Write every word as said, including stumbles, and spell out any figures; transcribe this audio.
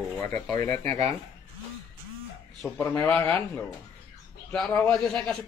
Ada toiletnya kan? Super mewah kan? Loh. Cak Rawa aja saya kasih.